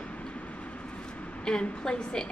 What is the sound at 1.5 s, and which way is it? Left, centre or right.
Speech, left.